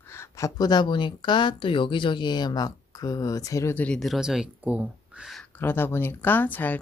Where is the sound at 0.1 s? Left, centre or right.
Left.